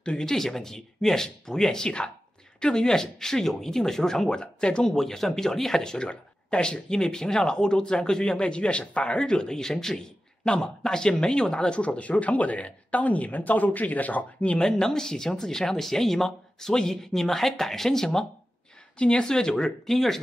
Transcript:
对于这些问题，院士不愿细谈。这位院士是有一定的学术成果的，在中国也算比较厉害的学者了。但是因为评上了欧洲自然科学院外籍院士，反而惹得一身质疑。那么那些没有拿得出手的学术成果的人，当你们遭受质疑的时候，你们能洗清自己身上的嫌疑吗？所以你们还敢申请吗？今年4月9日，丁院士。